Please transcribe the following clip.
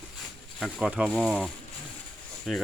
ทาง กทม. นี่ก